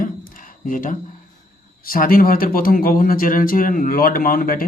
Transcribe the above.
যেটা স্বাধীন ভারতের প্রথম গভর্নর জেনারেল ছিলেন লর্ড মাউন্টব্যাটেন।